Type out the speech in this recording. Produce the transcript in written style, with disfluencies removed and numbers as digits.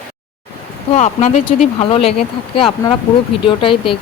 তো আপনাদের যদি ভালো লেগে থাকে আপনারা পুরো ভিডিওটাই দেখবেন।